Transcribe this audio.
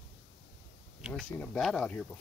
Never seen a bat out here before.